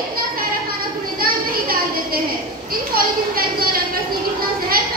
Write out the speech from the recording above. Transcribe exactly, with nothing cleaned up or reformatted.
इतना सारा खाना कूड़ेदान में ही डाल देते हैं। इन पॉलीथीन बैग्स और रैपर्स ने कितना जहर।